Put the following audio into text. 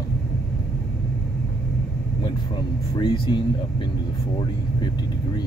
Went from freezing up into the 40, 50 degrees.